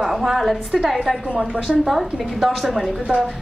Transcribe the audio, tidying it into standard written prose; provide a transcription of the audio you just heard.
उहाँहरूलाई त्यस्तै टाइपको मनपर्छ नि त, किनकि दर्शक भनेको त।